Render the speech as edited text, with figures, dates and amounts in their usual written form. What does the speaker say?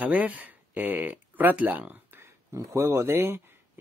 A ver, Radlands, un juego de